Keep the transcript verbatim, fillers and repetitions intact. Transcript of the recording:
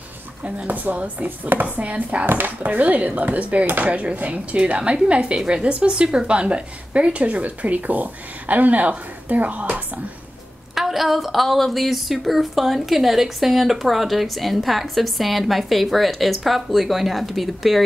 And then as well as these little sand castles. But I really did love this buried treasure thing too. That might be my favorite. This was super fun, but buried treasure was pretty cool. I don't know. They're all awesome. Out of all of these super fun kinetic sand projects and packs of sand, my favorite is probably going to have to be the buried